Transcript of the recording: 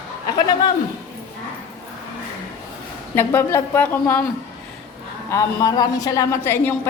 Ako na, ma'am. Nagba-vlog pa ako, ma'am. Maraming salamat sa inyong.